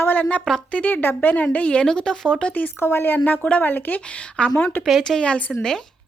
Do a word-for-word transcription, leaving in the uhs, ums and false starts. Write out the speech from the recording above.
కావాలన్నా ప్రతిదీ డబ్బేనండి. ఏనుగుతో ఫోటో తీసుకోవాలి అన్నా కూడా వాళ్ళకి అమౌంట్ పే చేయాల్సిందే.